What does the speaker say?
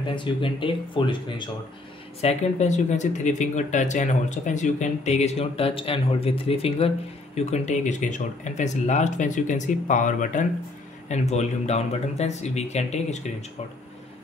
Friends, you can take full screenshot. Second, friends, you can see three finger touch and hold. So friends, you can take a screenshot, touch and hold with three finger, you can take a screenshot. And friends, last, friends, you can see power button and volume down button. Friends, we can take a screenshot.